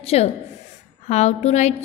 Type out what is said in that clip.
Ch. How to write?